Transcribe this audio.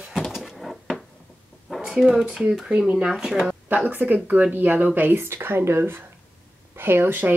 202 Creamy Natural. That looks like a good yellow based kind of pale shade.